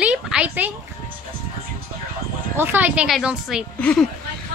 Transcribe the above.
Sleep, I think. Also, I think I don't sleep.